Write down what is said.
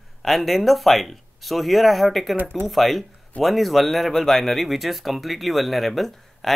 And then the file. So here I have taken a two file. One is vulnerable binary, which is completely vulnerable,